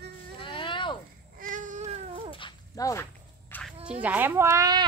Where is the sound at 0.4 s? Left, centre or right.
Left.